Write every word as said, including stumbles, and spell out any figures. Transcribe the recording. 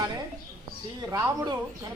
Shri Ramudu.